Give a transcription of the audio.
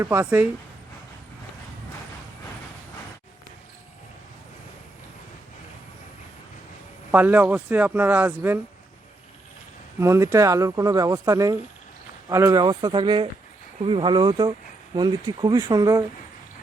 পাশেই। পারলে অবশ্যই আপনারা আসবেন। মন্দিরটায় আলোর কোনো ব্যবস্থা নেই, আলোর ব্যবস্থা থাকলে খুবই ভালো হতো। মন্দিরটি খুবই সুন্দর।